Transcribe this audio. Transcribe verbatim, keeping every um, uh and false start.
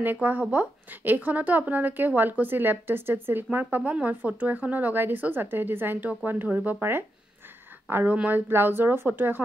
এনেকুৱা হ'ব। এইখনতো আপোনালোকে শুৱালকুছি লেব tested silk mark পাব। মই ফটো এখনো লগাই দিছোঁ যাতে ডিজাইনটো অকণমান ধৰিব পাৰে, আৰু মই ব্লাউজৰো ফটো এখন।